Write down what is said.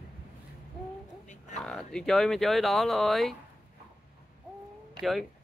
À, đi chơi mà chơi đó rồi. Chơi.